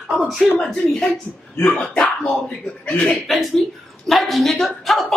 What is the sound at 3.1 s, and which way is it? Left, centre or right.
Speech, centre.